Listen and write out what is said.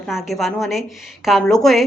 આગેવાનો અને ગામ લોકોએ.